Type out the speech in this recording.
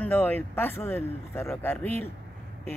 El paso del ferrocarril.